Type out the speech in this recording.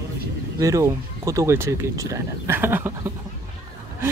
외로움, 고독을 즐길 줄 아는.